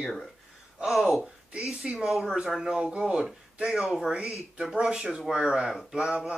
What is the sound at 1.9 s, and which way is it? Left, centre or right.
Speech, centre.